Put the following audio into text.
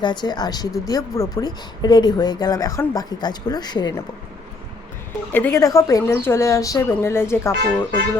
গেছে, আর সিঁদুর দিয়ে পুরোপুরি রেডি হয়ে গেলাম। এখন বাকি কাজগুলো সেরে নেব। এদিকে দেখো প্যান্ডেল চলে আসে, প্যান্ডেলের যে কাপড় ওগুলো।